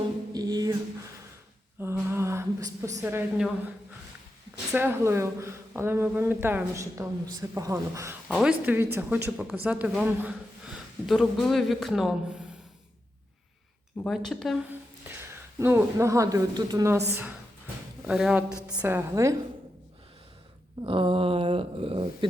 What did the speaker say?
І безпосередньо цеглою, але ми пам'ятаємо, що там все погано. А ось дивіться, хочу показати вам, доробили вікно. Бачите? Ну, нагадую, тут у нас ряд цегли. Під